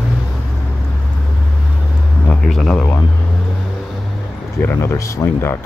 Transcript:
Well, here's another one. Yet another Sling.com.